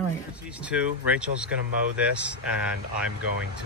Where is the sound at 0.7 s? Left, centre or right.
Centre.